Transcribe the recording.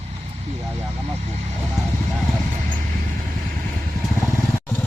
ที่เราอยากเอามาปลูกแถวหน้าที่นะครับ